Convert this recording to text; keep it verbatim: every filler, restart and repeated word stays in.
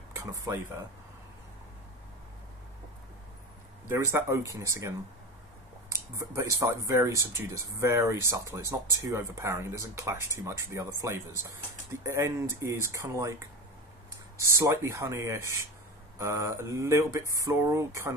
Kind of flavour. There is that oakiness again, but it's like very subdued. It's very subtle. It's not too overpowering. It doesn't clash too much with the other flavours. The end is kind of like slightly honeyish, uh, a little bit floral, kind